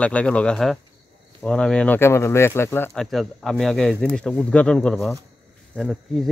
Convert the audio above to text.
একলা গেল গা। হ্যাঁ, ওখানে আমি এনে ক্যামেরা লই একলা একলা। আচ্ছা, আমি আগে এই জিনিসটা উদ্ঘাটন করবা যেন কি।